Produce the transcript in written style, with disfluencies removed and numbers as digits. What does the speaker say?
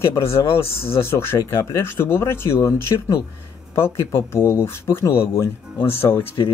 Образовалась засохшая капля. Чтобы убрать ее, он чиркнул палкой по полу, вспыхнул огонь. Он стал